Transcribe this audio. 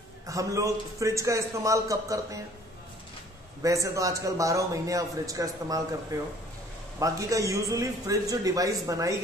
हम लोग फ्रिज का इस्तेमाल कब करते हैं? वैसे तो आजकल 12 महीने आप फ्रिज का इस्तेमाल करते हो। बाकी का यूजुअली फ्रिज जो डिवाइस बनाई